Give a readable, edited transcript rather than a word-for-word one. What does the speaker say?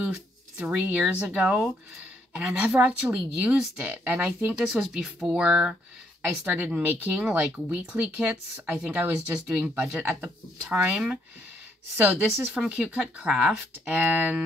3 years ago, and I never actually used it. And I think this was before I started making like weekly kits. I think I was just doing budget at the time. So this is from CuteCut Craft, and